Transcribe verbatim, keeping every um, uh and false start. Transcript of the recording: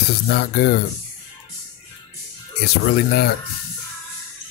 This is not good. It's really not.